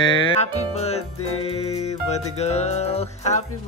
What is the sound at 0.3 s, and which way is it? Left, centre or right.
Music, left.